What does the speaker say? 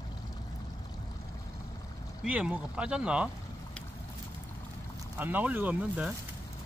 위에 뭐가 빠졌나? 안 나올 리가 없는데.